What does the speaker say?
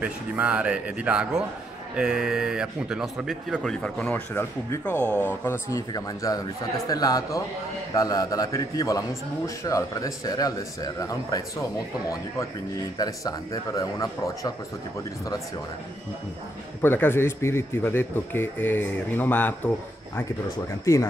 Pesci di mare e di lago. E appunto il nostro obiettivo è quello di far conoscere al pubblico cosa significa mangiare in un ristorante stellato, dall'aperitivo alla amuse-bouche, al predessert e al dessert, a un prezzo molto modico e quindi interessante per un approccio a questo tipo di ristorazione. E poi la Casa degli Spiriti va detto che è rinomato anche per la sua cantina.